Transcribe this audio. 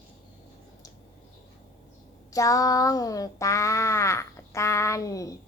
จ้องตากัน